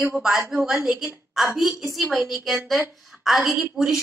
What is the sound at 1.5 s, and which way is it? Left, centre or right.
A woman's voice, centre.